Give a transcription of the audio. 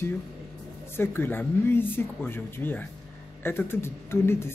C'est que la musique aujourd'hui est en train de donner des